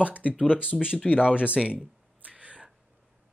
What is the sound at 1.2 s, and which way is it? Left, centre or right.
Speech, left.